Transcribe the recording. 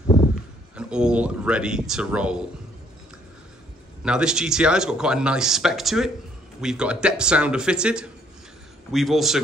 And all ready to roll. Now this GTI's got quite a nice spec to it. We've got a depth sounder fitted. We've also